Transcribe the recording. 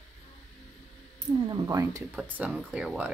And I'm going to put some clear water.